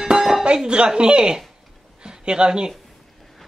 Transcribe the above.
Hey, c'est revenu! C'est revenu.